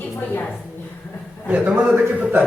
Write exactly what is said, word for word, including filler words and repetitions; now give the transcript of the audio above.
І пояснює. Ні, то в мене таке питання.